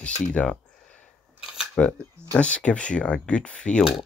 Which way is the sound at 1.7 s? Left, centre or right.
Centre.